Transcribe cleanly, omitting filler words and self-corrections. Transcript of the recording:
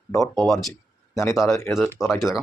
.org. ഞാൻ ഈ താഴെ ഇത് റൈറ്റ് ചെയ്തേക്കാം.